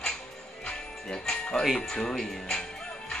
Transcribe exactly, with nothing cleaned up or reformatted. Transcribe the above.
Di atas. Oh itu iya.